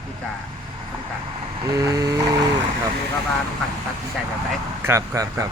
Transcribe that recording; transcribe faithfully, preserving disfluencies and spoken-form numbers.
ที่จะบริการ อืมครับ อยู่กับว่าลูกค้าสิตัดสินใจแบบไหน ครับครับครับ.